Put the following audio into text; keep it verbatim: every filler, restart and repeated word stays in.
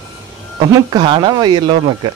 ഒന്നും കാണാൻ വയ്യല്ലോ എന്നൊക്കെ.